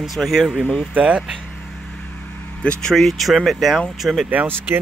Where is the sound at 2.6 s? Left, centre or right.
Centre.